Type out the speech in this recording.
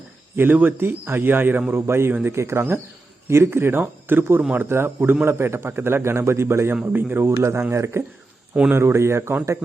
75,000 ரூபாய் வந்து கேட்குறாங்க. இருக்கிற இடம் திருப்பூர் மாவட்டத்தில் உடுமலைப்பேட்டை பக்கத்தில் கணபதிபாளையம் அப்படிங்கிற ஊரில் தாங்க இருக்குது. ஓனருடைய கான்டாக்ட்